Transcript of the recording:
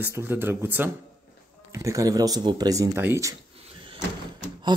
Destul de drăguță, pe care vreau să vă prezint aici.